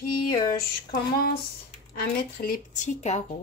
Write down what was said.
Puis je commence à mettre les petits carreaux.